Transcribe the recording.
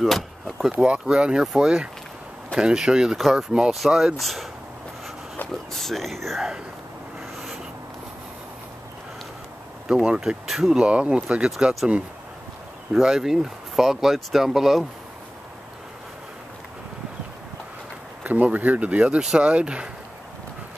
Do a quick walk around here for you, kind of show you the car from all sides. Let's see here. Don't want to take too long. Looks like it's got some driving fog lights down below. Come over here to the other side.